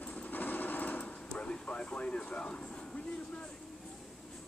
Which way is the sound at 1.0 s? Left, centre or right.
Left.